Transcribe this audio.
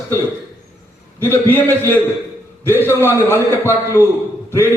లేవు. దీంట్లో బిఎంఎస్ లేదు. దేశంలో అన్ని రాజకీయ పార్టీలు ట్రేడ్.